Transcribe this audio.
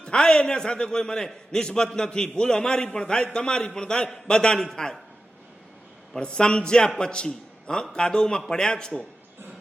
થાય એના સાથે કોઈ મને નિસ્બત નથી. ભૂલ અમારી પણ થાય, તમારી પણ થાય, બધાની થાય, પણ સમજ્યા પછી. હા, કાદવમાં પડ્યા છો.